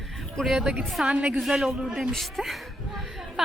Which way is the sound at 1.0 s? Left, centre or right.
Centre.